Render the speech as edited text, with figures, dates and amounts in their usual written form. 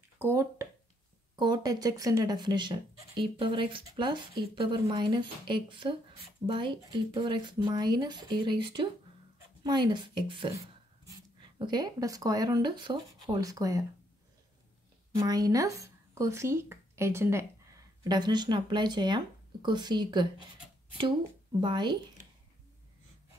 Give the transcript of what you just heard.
Coat H എക്സിന്റെ definition e power x plus e power minus x by e power x minus e raise to minus x. Okay, ഇവിടെ square ഉണ്ട്, so whole square minus cosec എച്ചിന്റെ definition apply ചെയ്യാം. Cosec 2 by